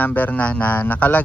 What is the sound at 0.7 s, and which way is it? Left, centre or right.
Speech, left.